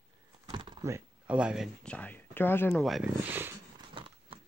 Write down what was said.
Wait, 11, sorry. 2011.